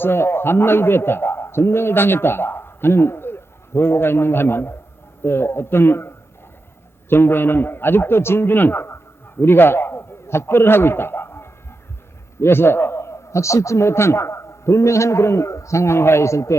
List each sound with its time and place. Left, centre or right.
0.0 s a man's voice: left